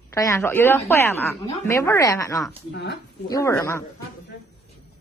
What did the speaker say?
这样说有点坏了，没味儿呀，反正有味儿吗？